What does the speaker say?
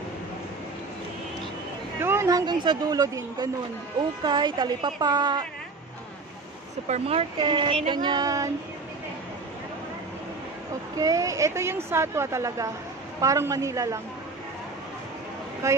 Doon hanggang sa dulo din, ganun. Ukay, talipapa, supermarket, ganyan. Okay, ito yung Satwa talaga. Parang Manila lang. Kaya